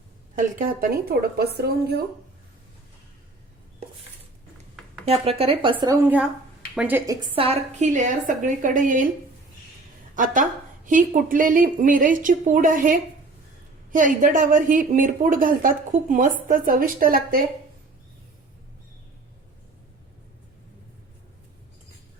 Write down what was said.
हलक्या हाताने थोडं पसरवून घेऊ. या प्रकारे पसरवून घ्या, म्हणजे एकसारखी लेअर सगळीकडे येईल. आता ही कुटलेली मिरेची पूड आहे, ह्या इदडावर ही मिरपूड घालतात, खूप मस्त चविष्ट लागते.